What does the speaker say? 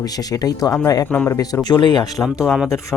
বিশ্বাস এটাই। তো আমরা 1 নম্বর বেসের চলেই আসলাম। তো আমাদের।